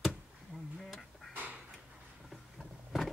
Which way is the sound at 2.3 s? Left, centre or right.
Centre.